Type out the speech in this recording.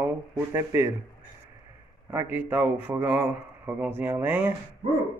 O tempero. Aqui tá o fogão, fogãozinho a lenha.